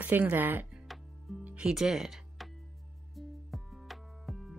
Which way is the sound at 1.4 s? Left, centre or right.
Right.